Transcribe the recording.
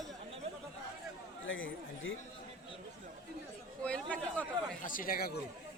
লাগে আন্টি। কোয়েল পাখি কত করে? 80 টাকা করে।